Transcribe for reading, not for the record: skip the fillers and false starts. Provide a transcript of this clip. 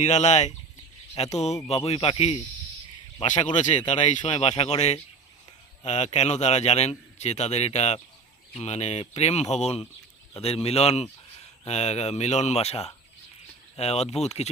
নিরালায় এত বাবুই পাখি বাসা করেছে, তারা এই সময় বাসা করে কেন তারা জানেন যে তাদের এটা মানে প্রেম ভবন, তাদের মিলন বাসা। অদ্ভুত কিছু।